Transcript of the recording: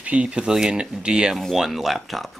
HP Pavilion DM1 laptop.